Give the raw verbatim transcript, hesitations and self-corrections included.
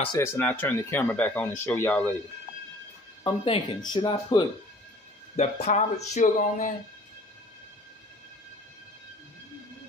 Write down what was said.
Process, and I turn the camera back on and show y'all later. I'm thinking, should I put the powdered sugar on there?